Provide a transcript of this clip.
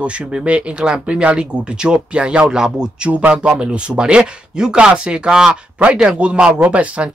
ရွှင်ပေမဲ့ အင်္ဂလန်ပရီးမီးယားလိကိုတကြောပြန်ရောက်လာဖို့ကြိုးပမ်းသွားမယ်လို့ဆိုပါတယ်။ နျူကာဆယ်က Brighton ဂိုးသမား Robert Sanchez